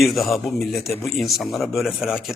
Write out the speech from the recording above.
Bir daha bu millete, bu insanlara böyle felaket.